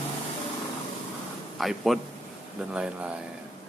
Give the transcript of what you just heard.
iPod dan lain-lain.